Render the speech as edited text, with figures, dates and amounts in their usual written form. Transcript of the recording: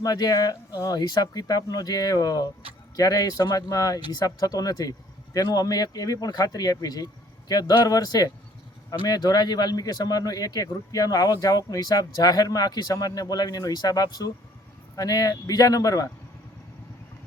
માં જે હિસાબ કિતાબનો જે ક્યારેય સમાજમાં હિસાબ થતો નથી, તેનું અમે એક એવી પણ ખાતરી આપી છે કે દર વર્ષે અમે ધોરાજી વાલ્મીકી સમાજનો એક એક રૂપિયાનો આવક જાવકનો હિસાબ જાહેરમાં આખી સમાજને બોલાવીને એનો હિસાબ આપશું. અને બીજા નંબરમાં.